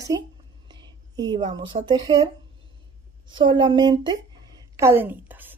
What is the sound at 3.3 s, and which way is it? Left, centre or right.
A woman's voice, centre.